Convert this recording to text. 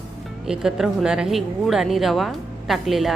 एकत्र होणार आहे. गूळ आणि रवा टाकलेला.